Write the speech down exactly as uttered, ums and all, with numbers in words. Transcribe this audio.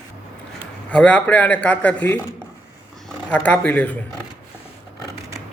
હવે આપણે આને કાતરથી આ કાપી લેશું.